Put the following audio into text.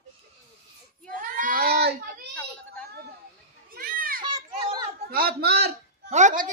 6 7 মার।